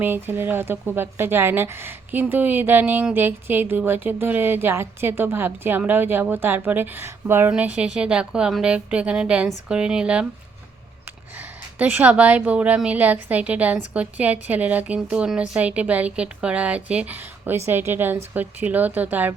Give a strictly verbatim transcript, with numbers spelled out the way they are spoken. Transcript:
মেয়ে ছেলেরা অত খুব একটা যায় না, কিন্তু ইদানিং দেখছি এই দু বছর ধরে যাচ্ছে, তো ভাবছি আমরাও যাব। তারপরে বরণের শেষে দেখো আমরা একটু এখানে ড্যান্স করে নিলাম। তো সবাই বউরা মিলে এক সাইডে ডান্স করছে, আর ছেলেরা কিন্তু অন্য সাইডে ব্যারিকেড করা আছে, ওই সাইডে ডান্স করছিল। তো তার।